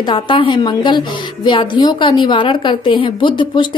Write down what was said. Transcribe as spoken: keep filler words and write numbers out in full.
दाता हैं। मंगल व्याधियों का निवारण करते हैं। बुध पुष्ट।